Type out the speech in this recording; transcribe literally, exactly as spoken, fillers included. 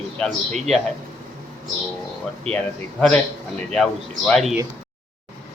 ચાલુ થઈ જાય. તો અત્યારે ઘરે અને જવું છે વાડીએ.